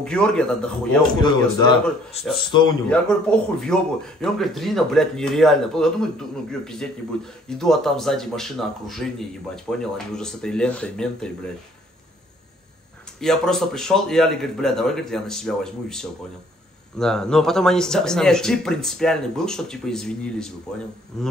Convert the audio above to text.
У Георгия-то дохуя, у Георгия, да, я говорю, 100 у него. Я говорю, похуй, въебу. И он говорит, Рина, блядь, нереально. Я думаю, ну, Георгий пиздеть не будет. Иду, а там сзади машина окружения, ебать, понял? Они уже с этой лентой, ментой, блядь. И я просто пришел, и Али говорит, бля, давай, говорит, я на себя возьму, и все, понял. Да, но потом они типа нет, тип принципиальный был, чтобы, типа, извинились бы, понял? Ну,